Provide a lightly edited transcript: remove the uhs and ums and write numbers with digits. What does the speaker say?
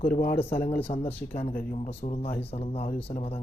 ഒരുപാട് സ്ഥലങ്ങൾ സന്ദർശിക്കാൻ കഴിയും. റസൂലുള്ളാഹി സ്വല്ലല്ലാഹു അലൈഹി വസല്ലം.